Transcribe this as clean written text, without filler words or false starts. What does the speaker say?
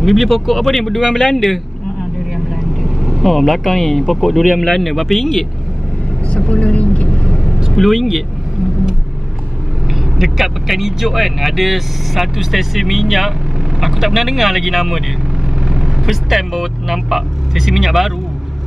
Ni beli pokok apa ni? Durian Belanda. Durian Belanda. Oh, belakang ni pokok durian Belanda. Berapa ringgit? RM10. RM10. Dekat Pekan Ijok kan, ada satu stesen minyak. Aku tak pernah dengar lagi nama dia. First time baru nampak stesen minyak baru.